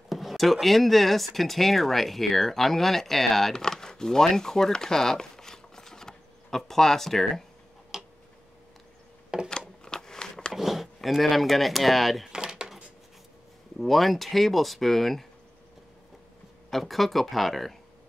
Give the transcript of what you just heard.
So in this container right here, I'm going to add 1/4 cup of plaster, and then I'm going to add 1 tablespoon of cocoa powder.